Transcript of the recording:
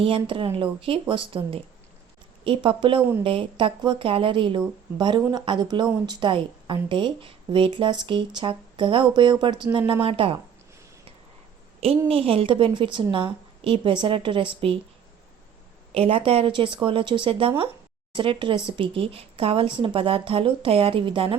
నియంత్రణలోకి వస్తుంది. ఈ పప్పులో ఉండే తక్కువ క్యాలరీలు బరువును అదుపులో ఉంచుతాయి. అంటే వెయిట్ లాస్కి చక్కగా ఉపయోగపడుతుందన్నమాట. ఇన్ని హెల్త్ బెనిఫిట్స్ ఉన్న ఈ పెసరట్టు రెసిపీ ఎలా తయారు చేసుకోవాలో చూసేద్దామా? పెసరట్టు రెసిపీకి కావలసిన పదార్థాలు, తయారీ విధానం.